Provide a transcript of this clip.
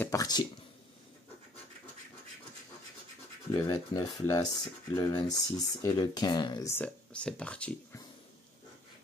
C'est parti. Le 29, l'As, le 26 et le 15. C'est parti.